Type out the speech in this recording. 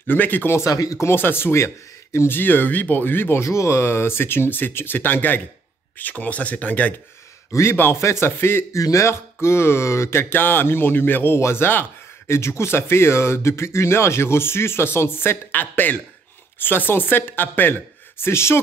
Le mec, il commence à sourire. Il me dit, oui, bonjour, c'est un gag. Je dis, comment ça, c'est un gag? Oui, bah en fait, ça fait une heure que quelqu'un a mis mon numéro au hasard. Et du coup, ça fait depuis une heure, j'ai reçu 67 appels. 67 appels. C'est chaud.